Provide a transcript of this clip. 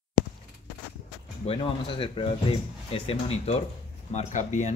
Bueno, vamos a hacer pruebas de este monitor marca B&H.